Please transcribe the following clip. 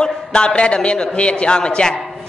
ដល់ព្រះដ៏មានវិភាកជាអង្គម្ចាស់។